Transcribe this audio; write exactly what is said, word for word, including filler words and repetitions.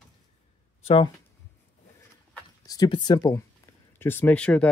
So, stupid simple. Just make sure that